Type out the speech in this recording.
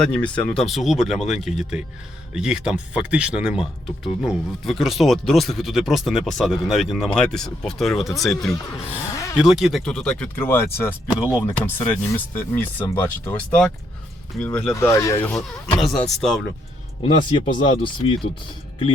Задні місця, ну, там сугубо для маленьких дітей. Їх там фактично нема. Тобто, ну, використовувати дорослих ви туди просто не посадите, навіть не намагайтесь повторювати цей трюк. Підлокітник тут отак відкривається з підголовником, середнім місцем, бачите, ось так. Він виглядає, я його назад ставлю. У нас є позаду свій тут.